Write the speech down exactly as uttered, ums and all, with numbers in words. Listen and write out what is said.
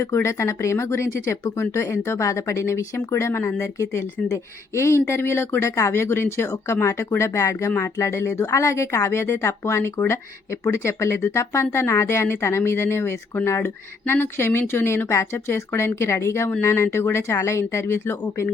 కూడా తన ప్రేమ గురించి చెప్పుకుంటూ ఎంతో బాధపడిన విషయం కూడా మనందరికీ తెలిసిందే. ఏ ఇంటర్వ్యూలో కూడా కావ్య గురించి ఒక్క మాట కూడా బ్యాడ్గా మాట్లాడలేదు. అలాగే కావ్యదే తప్పు అని కూడా ఎప్పుడు చెప్పలేదు. తప్పంతా నాదే అని తన మీదనే వేసుకున్నాడు. నన్ను క్షమించు, నేను ప్యాచప్ చేసుకోవడానికి రెడీగా ఉన్నానంటూ కూడా చాలా ఇంటర్వ్యూస్లో ఓపెన్.